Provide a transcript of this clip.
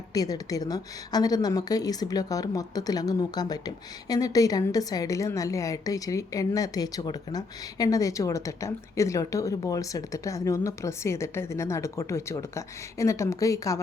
ചെയ്തെടുത്തിരുന്നു. എന്നിട്ട് നമുക്ക് ഈ സിബ്ലോ കവർ മൊത്തത്തിൽ അങ്ങ് നോക്കാൻ പറ്റും. എന്നിട്ട് ഈ രണ്ട് സൈഡിൽ നല്ലതായിട്ട് ഇച്ചിരി എണ്ണ തേച്ച് കൊടുക്കണം. എണ്ണ തേച്ച് കൊടുത്തിട്ട് ഇതിലോട്ട് ഒരു ബോൾസ് എടുത്തിട്ട് അതിനൊന്ന് പ്രസ് ചെയ്തിട്ട് ഇതിന്റെ നടുക്കോട്ട് വെച്ച് കൊടുക്കുക. എന്നിട്ട് നമുക്ക് ഈ കവർ.